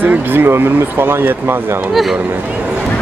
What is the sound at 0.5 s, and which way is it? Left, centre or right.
Speech, right.